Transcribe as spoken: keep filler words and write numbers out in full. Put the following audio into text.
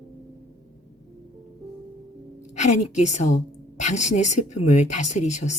하나님께서 당신의 슬픔을 다스리셔서.